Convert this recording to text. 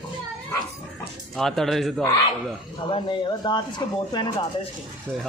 हाथ अड़ रहे से तो अबे नहीं, अबे दांत इसके बहुत पहने दांत है इसके।